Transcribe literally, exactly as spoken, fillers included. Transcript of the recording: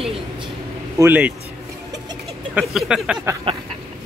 Leite. O leite.